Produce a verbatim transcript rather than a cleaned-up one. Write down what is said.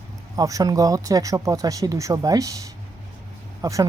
Option গ হচ্ছে একশো পঁচাশি দুশো বাইশ, অপশন।